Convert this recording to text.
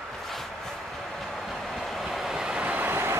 (no speech)